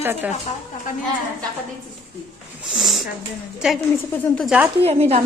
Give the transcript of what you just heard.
Tata. টাকা একটু নিচে পর্যন্ত যা তুই, আমি।